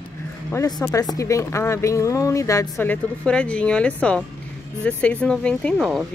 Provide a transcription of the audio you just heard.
Olha só, parece que vem... Ah, vem uma unidade só, ele é tudo furadinho, olha só. R$16,99.